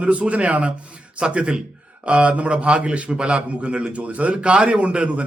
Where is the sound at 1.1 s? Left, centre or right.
Right.